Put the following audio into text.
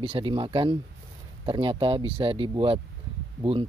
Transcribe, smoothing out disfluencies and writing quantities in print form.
Bisa dimakan, ternyata bisa dibuat.